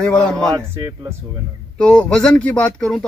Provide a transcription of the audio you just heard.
वाला अनुमान है। 8 से प्लस होगा। तो वजन की बात करूं तो।